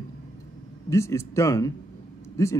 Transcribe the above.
This in